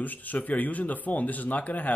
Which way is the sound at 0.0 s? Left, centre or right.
Left.